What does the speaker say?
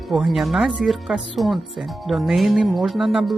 Вогняна зірка Сонце, до неї не можна наближатися.